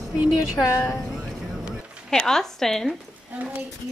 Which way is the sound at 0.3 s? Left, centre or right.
Centre.